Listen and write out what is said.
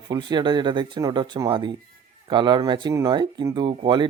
ফুলশিয়াটা যেটা দেখছেন ওটা হচ্ছে মাদি। কালার ম্যাচিং নয়, কিন্তু কোয়ালিটি।